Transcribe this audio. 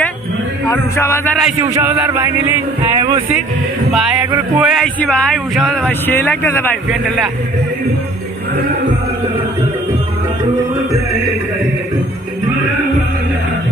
আর উষা বাজার আইছি, উষা বাজার ফাইনালি বসি ভাই, একবার কই আইছি ভাই উষা বাজার ভাই, সেই লাগতেছে ভাই প্যান্ডেলটা।